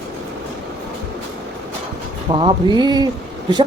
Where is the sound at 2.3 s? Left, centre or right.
Centre.